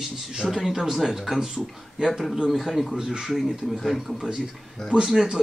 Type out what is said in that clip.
Что-то они там знают к концу. Я преподаю механику разрешения, это механику композит. После этого.